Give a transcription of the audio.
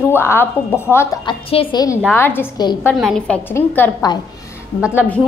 Through आप बहुत अच्छे से लार्ज स्केल पर मैन्युफैक्चरिंग कर पाए, मतलब।